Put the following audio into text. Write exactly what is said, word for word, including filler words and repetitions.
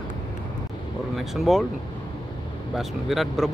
ஒரு next ball batsman Virat Prabhu.